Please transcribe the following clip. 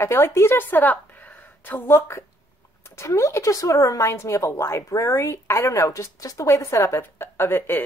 I feel like these are set up to look, to me, it just sort of reminds me of a library. I don't know, just the way the setup of it.